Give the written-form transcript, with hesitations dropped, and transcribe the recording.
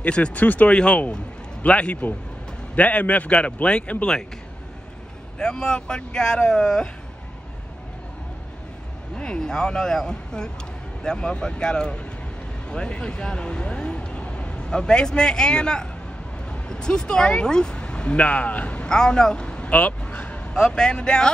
It's his two-story home. Black people. That MF got a blank and blank. That motherfucker got a... I don't know that one. That motherfucker got a... What? Got a what? A basement and a two-story? A roof? Nah. I don't know. Up. Up and down.